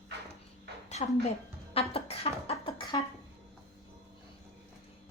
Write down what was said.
ทำแบบอัตคัดอัตคัด